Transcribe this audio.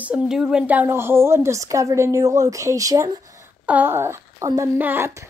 Some dude went down a hole and discovered a new location on the map.